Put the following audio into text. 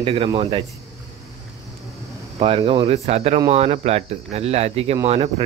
நம்ம வந்தாச்சு. பாருங்கள், ஒரு சதுரமான பிளாட்டு, நல்ல அதிகமான.